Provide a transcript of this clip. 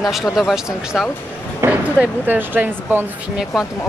Naśladować ten kształt. Tutaj był też James Bond w filmie Quantum of